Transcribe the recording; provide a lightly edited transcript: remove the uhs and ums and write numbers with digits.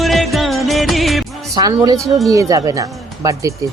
সান বলেছিল নিয়ে যাবে না বার্থডেতে।